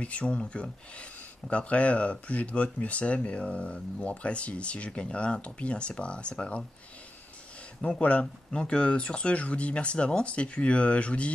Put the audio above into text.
Donc après, plus j'ai de votes, mieux c'est, mais bon après, si je gagne rien, tant pis, hein, c'est pas grave. Donc voilà, donc sur ce, je vous dis merci d'avance, et puis je vous dis.